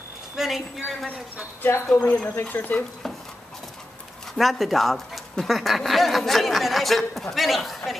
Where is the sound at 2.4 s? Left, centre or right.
Left.